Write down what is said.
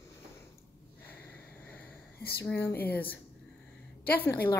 This room is definitely large.